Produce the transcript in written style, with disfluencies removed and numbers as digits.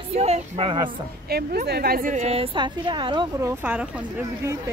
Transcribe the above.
من هستم. امروز وزیر سفیر عراق رو فراخوانده بودید.